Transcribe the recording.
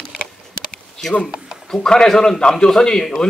지금 북한에서는 남조선이